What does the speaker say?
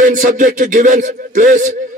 Subject given place.